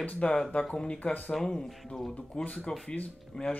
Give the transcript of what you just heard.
Dentro da comunicação do curso que eu fiz, me